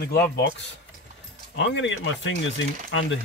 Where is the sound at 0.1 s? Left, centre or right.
Left.